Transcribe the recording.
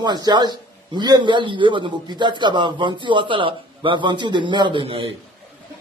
En charge. Muyembe alibere bato na hôpital, atika baaventure, asala baaventure de merde na ye.